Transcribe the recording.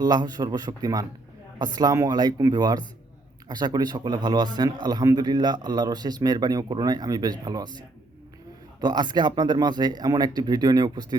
আল্লাহ সর্বশক্তিমান। আসসালামু আলাইকুম ভিউয়ার্স, আশা করি সকলে ভালো আছেন। আলহামদুলিল্লাহ, আল্লাহর অশেষ মেহেরবানি ও করুণায় আমি বেশ ভালো আছি। তো আজকে আপনাদের মাঝে এমন একটি ভিডিও নিয়ে উপস্থিত।